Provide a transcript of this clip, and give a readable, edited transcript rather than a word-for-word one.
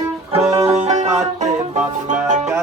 খোপাতে বাবলা।